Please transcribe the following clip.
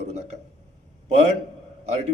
करू नका. पण.